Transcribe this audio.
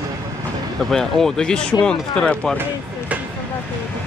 Да понятно. О, так еще он, вторая партия.